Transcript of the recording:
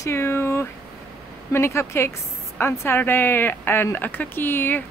2 mini cupcakes on Saturday and a cookie.